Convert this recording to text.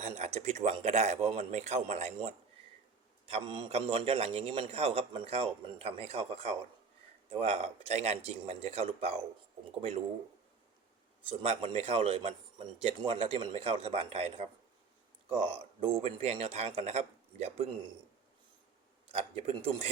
ท่านอาจจะผิดหวังก็ได้ เพราะมันไม่เข้ามาหลายงวด ทำคำนวณย้อนหลังอย่างนี้มันเข้าครับ มันเข้ามันทำให้เข้าก็เข้า แต่ว่าใช้งานจริงมันจะเข้าหรือเปล่า ผมก็ไม่รู้ ส่วนมากมันไม่เข้าเลย มัน7 งวดแล้วที่มันไม่เข้ารัฐบาลไทยนะครับ ก็ดูเป็นเพียงแนวทางก่อนนะครับ อย่าเพิ่ง อัดอย่าเพิ่งทุ่มเท